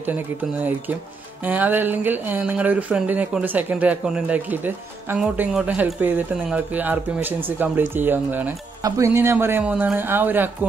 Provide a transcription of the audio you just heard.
തന്നെ കിട്ടുന്നതായിരിക്കും. അതല്ലെങ്കിൽ നിങ്ങളുടെ ഒരു ഫ്രണ്ടിനെ കൊണ്ട് സെക്കൻഡറി അക്കൗണ്ട് ഉണ്ടാക്കിയിട്ട് അങ്ങോട്ടും ഇങ്ങോട്ടും ഹെൽപ്പ് ചെയ്തിട്ട് നിങ്ങൾക്ക് RP missions complete ചെയ്യാവുന്നതാണ്. അപ്പോൾ ഇനി ഞാൻ പറയാൻ പോകുന്നതാണ് ആ ഒരു അക്കൗണ്ട്.